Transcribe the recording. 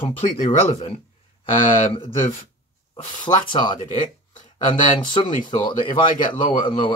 Completely irrelevant. They've flatarded it and then suddenly thought that if I get lower and lower